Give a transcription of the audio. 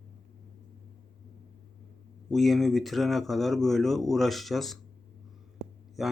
Bu yemi bitirene kadar böyle uğraşacağız. Yani.